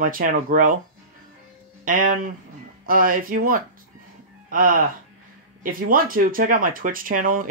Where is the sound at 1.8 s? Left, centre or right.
Right.